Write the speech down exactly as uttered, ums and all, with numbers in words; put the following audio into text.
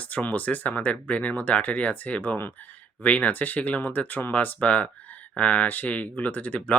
Thrombosis, আমাদের ব্রেনের মধ্যে আর্টারি আছে এবং ভেইন আছে, সেগুলোর মধ্যে থ্রম্বাস বা সেইগুলোতে যদি ব্লক।